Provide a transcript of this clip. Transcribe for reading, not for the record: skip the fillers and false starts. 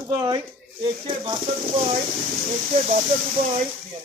रुपये, 162 रुपये, 162 रुपये.